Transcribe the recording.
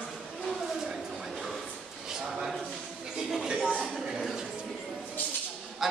Okay.